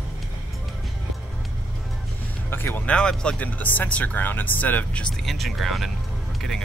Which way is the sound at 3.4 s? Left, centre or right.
Left.